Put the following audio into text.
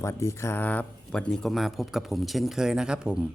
วัสดีครับ วันนี้ก็มาพบกับผมเช่นเคยนะครับผม